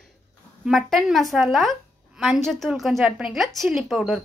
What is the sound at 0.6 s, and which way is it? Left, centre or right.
Speech, centre.